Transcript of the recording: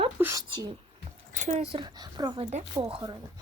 Бабусі, що він проведе похорон.